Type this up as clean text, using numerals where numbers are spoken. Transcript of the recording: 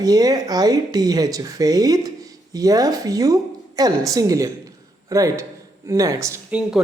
FAITH faith, FUL single L, right. Next ఇంకో.